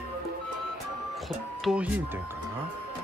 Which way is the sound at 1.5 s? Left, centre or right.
Centre.